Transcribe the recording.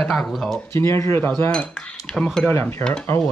大骨头。今天是打算他们喝掉2瓶，而我。